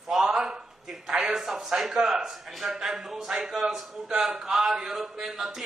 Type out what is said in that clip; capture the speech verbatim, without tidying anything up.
For the tires of cycles. At that time, no cycle, scooter, car, aeroplane, nothing.